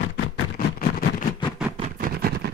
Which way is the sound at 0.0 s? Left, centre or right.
Left.